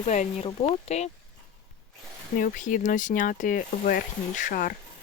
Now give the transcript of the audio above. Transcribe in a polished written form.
Будівельні роботи. Необхідно зняти верхній шар.